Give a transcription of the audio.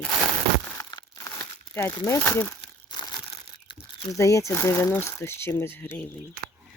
5 метрів, здається, 90 з чимось гривень.